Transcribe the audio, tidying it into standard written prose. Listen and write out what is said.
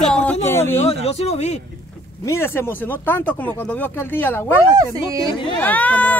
¿Por qué no lo vio? Yo sí lo vi. Mire, se emocionó tanto como cuando vio aquel día la abuela, que no tiene idea.